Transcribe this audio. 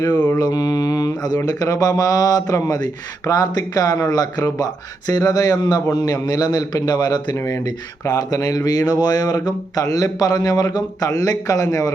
അതുകൊണ്ട് കൃപ മാത്രം മതി. പ്രാർത്ഥിക്കാനുള്ള കൃപ, സ്ഥിരത എന്ന പുണ്യം നിലനിൽപ്പിന്റെ വരത്തിനു വേണ്ടി പ്രാർത്ഥനയിൽ വീണുപോയവർക്കും തള്ളിപ്പറഞ്ഞവർക്കും തള്ളിക്കളഞ്ഞവർക്കും.